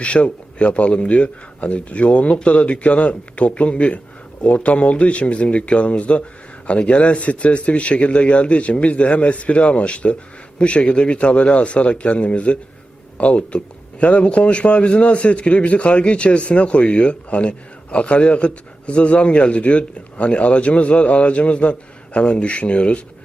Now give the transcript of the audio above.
Çıkışa yapalım diyor. Hani yoğunlukla da dükkana toplum bir ortam olduğu için bizim dükkanımızda hani gelen stresli bir şekilde geldiği için biz de hem espri amaçlı bu şekilde bir tabela asarak kendimizi avuttuk. Yani bu konuşma bizi nasıl etkiliyor? Bizi kaygı içerisine koyuyor. Hani akaryakıt hızla zam geldi diyor. Hani aracımız var, aracımızdan hemen düşünüyoruz.